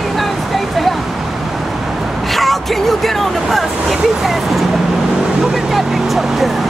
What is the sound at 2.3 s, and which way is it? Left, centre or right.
Vehicle, centre.